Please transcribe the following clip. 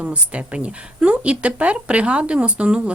Степені. Ну і тепер пригадуємо основну